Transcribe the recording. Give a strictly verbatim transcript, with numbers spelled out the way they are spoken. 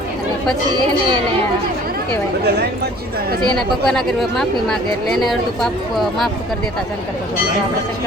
અને પછી એને એને શું કહેવાય, પછી એને ભગવાન આગળ માફી માગે એટલે એને અડધું પાપ માફ કરી દેતા શંકર ભગવાન. તો આપણે શંકર.